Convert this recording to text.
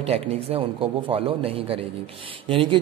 Techniques हैं उनको वो फॉलो नहीं करेगी। यानी कि।